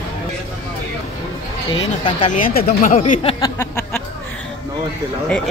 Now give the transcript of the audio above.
Sí, no están calientes, don Mauri. No, este lado.